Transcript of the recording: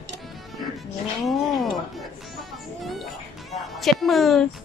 โอ้ เช็ดมือ